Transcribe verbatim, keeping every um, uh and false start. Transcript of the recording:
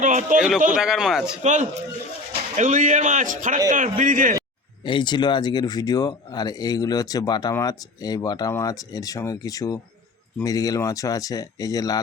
এগুলো কোথাকার মাছ? চল, এগুলো ইয়ের মাছ, ফারাক্কার ব্রিজের। এই ছিল আজকের ভিডিও। আর এইগুলো হচ্ছে বাটা মাছ। এই বাটা মাছ, এর সঙ্গে কিছু মৃগেল মাছও আছে। এই যে লাল।